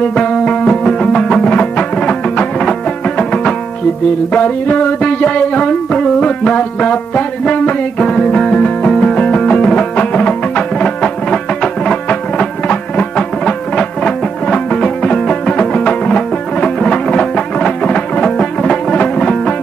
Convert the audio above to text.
که دلبری رود جیحون بود، من لب‌تر نمی‌کردم.